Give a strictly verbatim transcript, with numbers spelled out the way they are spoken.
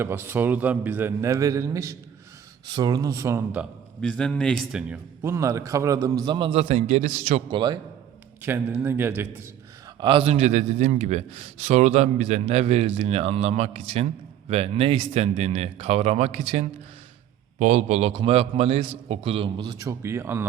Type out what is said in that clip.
Acaba sorudan bize ne verilmiş? Sorunun sonunda bizden ne isteniyor? Bunları kavradığımız zaman zaten gerisi çok kolay, kendiliğinden gelecektir. Az önce de dediğim gibi sorudan bize ne verildiğini anlamak için ve ne istendiğini kavramak için bol bol okuma yapmalıyız. Okuduğumuzu çok iyi anlamalıyız.